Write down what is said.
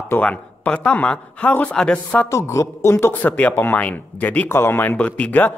Aturan pertama, harus ada satu grup untuk setiap pemain. Jadi kalau main bertiga,